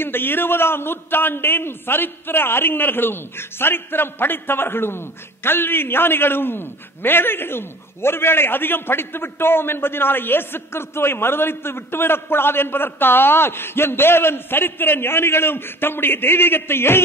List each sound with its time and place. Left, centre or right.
0.0 s a man's voice: left